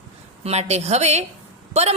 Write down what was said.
માટે હવે પરમ.